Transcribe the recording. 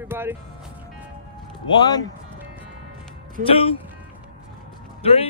Everybody. 1, 2, 3.